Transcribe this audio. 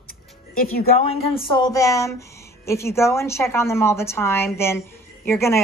If you go and console them, if you go and check on them all the time, then you're going to